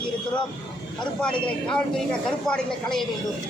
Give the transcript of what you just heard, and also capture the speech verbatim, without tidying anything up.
இருக்கிறோம். கருப்பாடுகளை, காவல்துறையின் கருப்பாடுகளை களைய வேண்டும்.